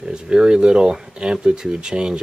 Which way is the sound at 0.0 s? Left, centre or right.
Right.